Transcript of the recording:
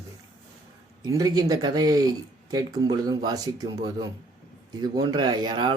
இன்றைக்கு இந்த கதையை கேட்கும் பொழுதும் வாசிக்கும் போதும் இது போன்ற ஏராள.